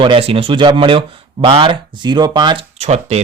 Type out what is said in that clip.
84નો શું જવાબ મળ્યો? 12 05 76.